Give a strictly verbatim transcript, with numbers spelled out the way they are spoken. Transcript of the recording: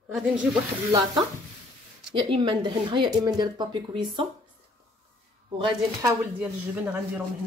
غادي نجيب واحد اللاطه، يا اما ندهنها يا اما ندير papier cuisson، وغادي نحاول ديال الجبن غنديرهم هنا.